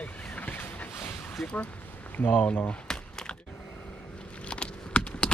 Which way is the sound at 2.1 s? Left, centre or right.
Left.